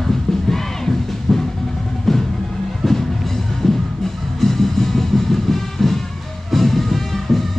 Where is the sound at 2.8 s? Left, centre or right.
Centre.